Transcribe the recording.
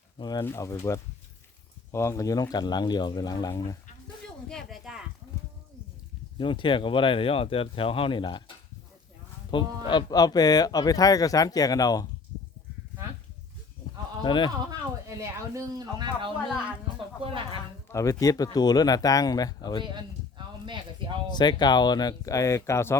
เพราะงั้นเอาไปเบิด เพราะว่าก็อยู่นำกันหลังเดียวเป็นหลังๆนะ ซุมอยู่กรุงเทพฯ เลยจ้า อยู่กรุงเทพฯ ก็บ่ได้เลย เอาแต่แถวเฮานี่ล่ะ ผมเอาไปถ่ายเอกสารแจกกันเอา ฮะ เอา เอาเลย เอาไอ้แหละ เอาหนึ่ง น้องนัดเอาหนึ่ง เอาครอบครัวละอัน เอาไปติดประตูหรือหน้าต่างไหม เอาไป อัน เอาแม่ก็สิเอา ใส่กาวนะ ไอ้กาวสอง